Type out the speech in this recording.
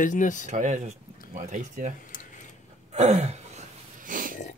Business. Try it, just want to taste it.